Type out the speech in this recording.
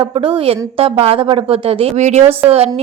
అప్పుడు ఎంత బాధపడిపోతుంది. వీడియోస్ అన్ని.